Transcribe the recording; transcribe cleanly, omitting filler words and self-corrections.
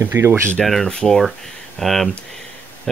Computer, which is down on the floor.